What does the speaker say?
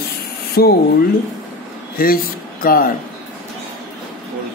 Sold his car.